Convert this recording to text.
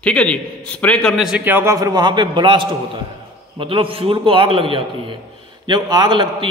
ठीक है जी। स्प्रे करने से क्या होगा, फिर वहाँ पे ब्लास्ट होता है, मतलब फ्यूल को आग लग जाती है। जब आग लगती